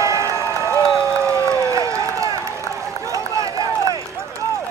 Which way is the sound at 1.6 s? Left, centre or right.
Right.